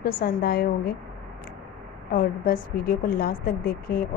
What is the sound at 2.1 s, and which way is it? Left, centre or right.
Speech, left.